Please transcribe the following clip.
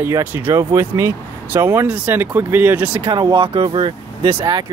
You actually drove with me. So I wanted to send a quick video just to kind of walk over this Acura.